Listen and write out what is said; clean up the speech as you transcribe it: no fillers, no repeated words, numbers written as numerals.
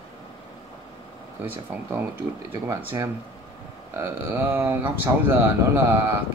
Tôi sẽ phóng to một chút để cho các bạn xem. Ở góc 6 giờ nó là.